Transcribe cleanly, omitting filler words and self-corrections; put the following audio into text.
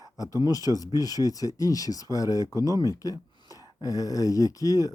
А тому, що збільшуються інші сфери економіки, які